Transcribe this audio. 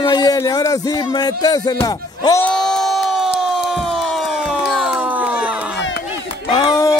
Nayeli, ahora sí, métesela. ¡Oh! ¡Oh!